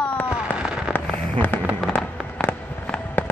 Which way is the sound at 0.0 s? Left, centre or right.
Left.